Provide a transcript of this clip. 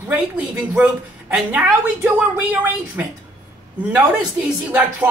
Great leaving group, and now we do a rearrangement. Notice these electrons.